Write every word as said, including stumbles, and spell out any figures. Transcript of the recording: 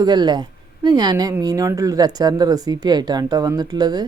സുഖല്ലേ? ഇന്ന് ഞാൻ മീനോണ്ടുള്ളൊരു അച്ചാറിന്റെ റെസിപ്പി ആയിട്ടാണ് കേട്ടോ വന്നിട്ടുള്ളത്.